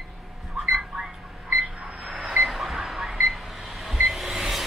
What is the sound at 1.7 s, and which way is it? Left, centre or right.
Alarm clock, right.